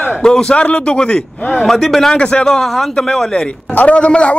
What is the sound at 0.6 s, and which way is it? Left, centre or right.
Speech, left.